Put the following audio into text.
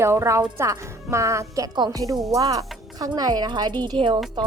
ดี๋ยวเราจะมาแกะกล่องให้ดูว่าข้างในนะคะ detail.